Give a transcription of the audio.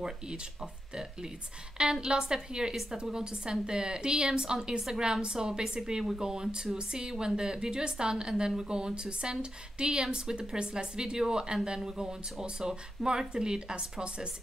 Each of the leads. And last step here is that we're going to send the DMs on Instagram. So basically we're going to see when the video is done, and then we're going to send DMs with the personalized video, and then we're going to also mark the lead as process.